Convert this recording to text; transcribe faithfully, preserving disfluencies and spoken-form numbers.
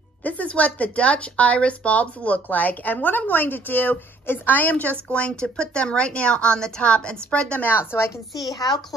This is what the Dutch iris bulbs look like. And what I'm going to do is I am just going to put them right now on the top and spread them out so I can see how close.